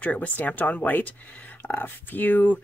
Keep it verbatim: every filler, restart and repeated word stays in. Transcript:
It was stamped on white. A few